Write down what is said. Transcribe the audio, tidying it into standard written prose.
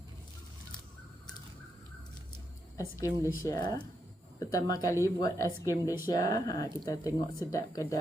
Aiskrim Malaysia. Pertama kali buat aiskrim Malaysia, ha, kita tengok sedap ke tak.